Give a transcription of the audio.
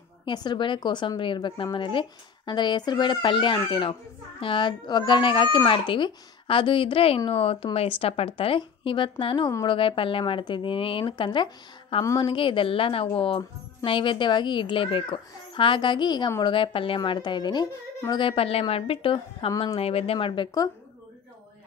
ಹೆಸ್ರುಬೇಳೆ ಕೋಸಂಬರಿ ಇರ್ಬೇಕು ನಮ್ಮ ಮನೇಲಿ. ಅಂದರೆ ಹೆಸ್ರುಬೇಳೆ ಪಲ್ಯ ಅಂತೀವಿ ನಾವು, ಒಗ್ಗರಣೆಗೆ ಹಾಕಿ ಮಾಡ್ತೀವಿ. ಅದು ಇದ್ದರೆ ಇನ್ನೂ ತುಂಬ ಇಷ್ಟಪಡ್ತಾರೆ. ಇವತ್ತು ನಾನು ಮುಳುಗಾಯಿ ಪಲ್ಯ ಮಾಡ್ತಿದ್ದೀನಿ. ಏನಕ್ಕಂದರೆ ಅಮ್ಮನಿಗೆ ಇದೆಲ್ಲ ನಾವು ನೈವೇದ್ಯವಾಗಿ ಇಡಲೇಬೇಕು. ಹಾಗಾಗಿ ಈಗ ಮುಳುಗಾಯಿ ಪಲ್ಯ ಮಾಡ್ತಾಯಿದ್ದೀನಿ. ಮುಳುಗಾಯಿ ಪಲ್ಯ ಮಾಡಿಬಿಟ್ಟು ಅಮ್ಮನಿಗೆ ನೈವೇದ್ಯ ಮಾಡಬೇಕು.